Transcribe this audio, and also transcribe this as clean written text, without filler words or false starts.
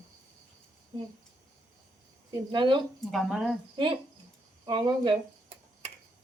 ชิมได้ลูก กลับมาเลย เอามาเดี๋ยว